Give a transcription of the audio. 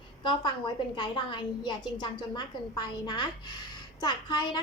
ก็ฟังไว้เป็น guideline อย่าจริงจังจนมากเกินไปนะ จากไพ่นะ